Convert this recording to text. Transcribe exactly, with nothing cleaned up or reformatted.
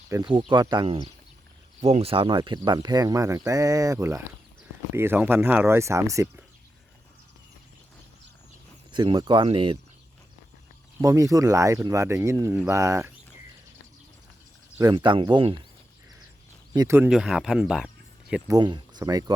เป็นผู้ก่อตั้ง วงสาวน้อยเพชรบ้านแพงมาตั้งแต่พุ่นล่ะ ปี สองพันห้าร้อยสามสิบ ซึ่งเมื่อก่อนนี่ บ่มีทุนหลายเพิ่นว่าได้ยินว่า เริ่มตั้งวง มีทุนอยู่ ห้าพัน บาทเฮ็ดวงสมัยก่อน